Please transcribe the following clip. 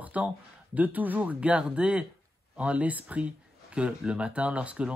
Important de toujours garder en l'esprit que le matin, lorsque l'on